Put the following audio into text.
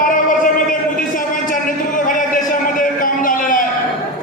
12 वर्षामध्ये मोदी साहेबांच्या नेतृत्वाखाली देशामध्ये काम झालेलं आहे.